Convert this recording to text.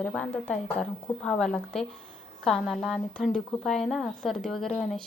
बांधत आहे, कारण खूप हवा लागते कानाला आणि थंडी खूप आहे ना, सर्दी वगैरे होण्याची.